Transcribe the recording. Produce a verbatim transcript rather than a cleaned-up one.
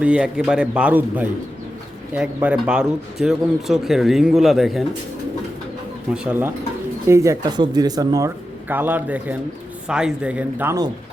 একেবারে বারুদ ভাই, একবারে বারুদ, যেরকম চোখের রিংগুলা দেখেন মাশাল্লাহ। এই যে একটা সবজি রেসার নর, কালার দেখেন, সাইজ দেখেন, দানব।